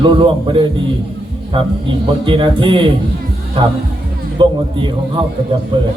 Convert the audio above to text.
ลุล่วงไปด้วยดีครับอีกบ่กี่นาทีครับ วงดนตรีของเฮาก็จะเปิด